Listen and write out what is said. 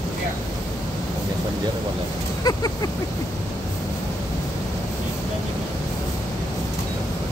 ตรงนี้คนเยอะไปหมดเลย